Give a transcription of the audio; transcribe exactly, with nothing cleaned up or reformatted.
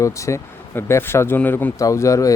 হচ্ছে ব্যবসার জন্য এরকম ট্রাউজার।